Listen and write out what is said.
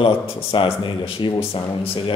Alatt 104-es hívószámon, hisz egy.